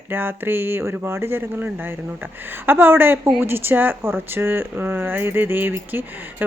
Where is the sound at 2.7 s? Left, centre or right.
Right.